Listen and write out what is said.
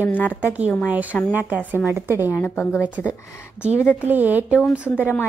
നർത്തകിയുമായ ഷംന കാസിം അടുത്തിടെയാണ് പങ്കുവച്ചത്. ജീവിതത്തിലെ ഏറ്റവും സുന്ദരമായ.